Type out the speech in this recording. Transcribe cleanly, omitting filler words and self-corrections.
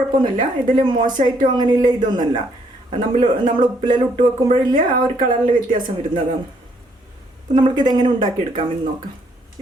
കുഴപ്പമൊന്നുമില്ല. ഇതിൽ മോശമായിട്ടോ അങ്ങനെയില്ല ഇതൊന്നുമല്ല. നമ്മൾ ഉപ്പിലെല്ലാം ഇട്ട് വെക്കുമ്പോഴില്ല ആ ഒരു കളറിൽ വ്യത്യാസം വരുന്നതാണ്. അപ്പം നമ്മൾക്കിതെങ്ങനെ ഉണ്ടാക്കിയെടുക്കാമെന്ന് നോക്കാം.